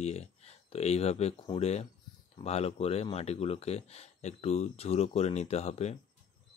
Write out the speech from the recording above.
দিয়ে। তো এইভাবে খুঁড়ে ভালো করে মাটিগুলোকে একটু ঝুড়ো করে নিতে হবে।